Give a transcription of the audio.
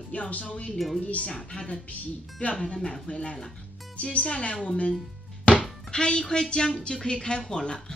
要稍微留一下它的皮，不要把它买回来了。接下来我们拍一块姜就可以开火了。